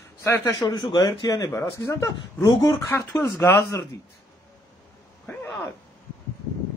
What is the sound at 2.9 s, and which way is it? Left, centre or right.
Speech, left.